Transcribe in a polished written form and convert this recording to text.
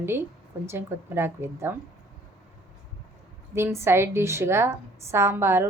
కొంచెం కొత్తిమీర వేద్దాం. దీని సైడ్ డిష్గా సాంబారు.